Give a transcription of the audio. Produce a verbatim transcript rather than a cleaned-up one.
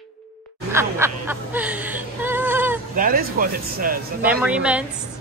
No way. That is what it says. Memory mints.